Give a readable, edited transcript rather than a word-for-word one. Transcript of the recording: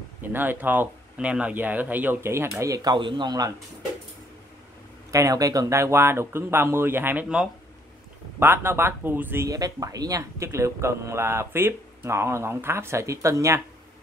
Nhìn nó hơi thô, anh em nào về có thể vô chỉ hoặc để dây câu vẫn ngon lành. Cây nào cây cần Daiwa, độ cứng 30 và 2m1. Bát nó bát Fuji FS7 nha, chất liệu cần là phíp, ngọn là ngọn tháp sợi thủy tinh nha.